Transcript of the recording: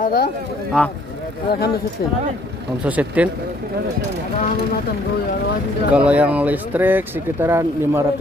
Ah, 65. 65. Kalau yang listrik sekitaran 500.